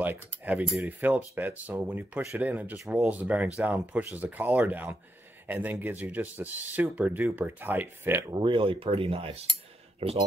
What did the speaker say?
Like heavy duty Phillips bits. So when you push it in, it just rolls the bearings down, pushes the collar down, and then gives you just a super duper tight fit. Really pretty nice. There's